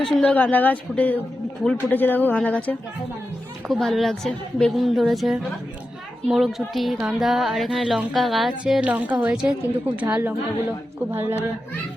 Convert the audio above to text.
সুন্দর গাঁদা গাছ ফুটে, ফুল ফুটেছে দেখো গাঁদা গাছে, খুব ভালো লাগছে। বেগুন ধরেছে, মোরগ ঝুটি, গাঁদা। আর এখানে লঙ্কা গাছে লঙ্কা হয়েছে, কিন্তু খুব ঝাল লঙ্কাগুলো, খুব ভালো লাগে।